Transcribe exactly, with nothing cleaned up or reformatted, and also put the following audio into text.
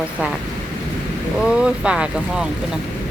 สาก โอ้ยฟ้าก็ฮ้องพุ่นน่ะ.